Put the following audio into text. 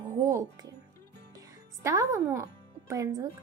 Голки. Ставимо пензлик.